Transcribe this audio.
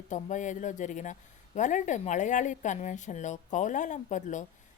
95లో జరిగిన వరల్డ్ మలయాళీ కన్వెన్షన్లో కౌలాలంపూర్లో.